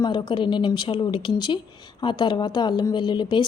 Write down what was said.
మరొక 2 నిమిషాలు ఉడికించి ఆ తర్వాత అల్లం వెల్లుల్లి పేస్ట్.